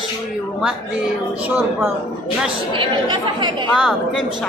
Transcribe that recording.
مشوي ومقلي وشوربه مشوي. بتعمل كذا حاجة يعني. آه بتمشي.